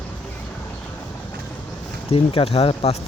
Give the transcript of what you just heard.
3 কাঠার 5।